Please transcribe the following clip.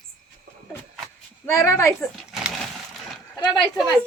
नाही रडायचं, रडायचं नाही.